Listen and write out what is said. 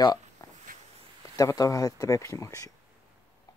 Ja pitää ottaa vähän vettä Pepsi Maxia.